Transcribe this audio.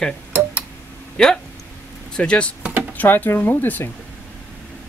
Okay. Yeah. So just try to remove this thing.